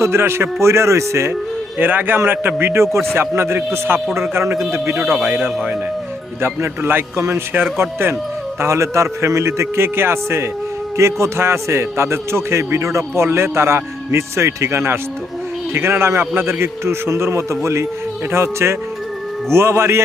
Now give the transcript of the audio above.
সে পইরা রয়েছে। এর আগে আমরা একটা ভিডিও করছি, আপনাদের একটু সাপোর্টের কারণে কিন্তু ভিডিওটা ভাইরাল হয় না। যদি আপনি একটু like comment share করতেন, তাহলে তার ফ্যামিলিতে কে কে আছে, কে কোথায় আছে, তাদের চোখে এই ভিডিওটা পড়লে তারা নিশ্চয়ই ঠিকানা আসতো। ঠিকানাটা আমি আপনাদেরকে একটু সুন্দর মতো বলি। এটা হচ্ছে গুয়াবাড়িয়া।